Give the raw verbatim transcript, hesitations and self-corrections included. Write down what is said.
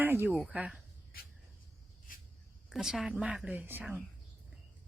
น่าอยู่ค่ะ ธรรมชาติมากเลยช่าง